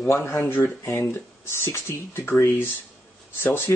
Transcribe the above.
160 degrees Celsius.